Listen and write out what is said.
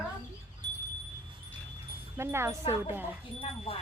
มะนาวโซดา กินน้ำหวาน